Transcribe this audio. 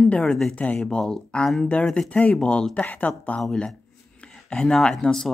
Under the table، under the table، تحت الطاولة. هنا عندنا صورة.